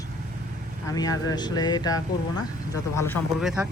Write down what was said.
আমি আর আসলে এটা করব না, যত ভালো সম্পর্কই থাক।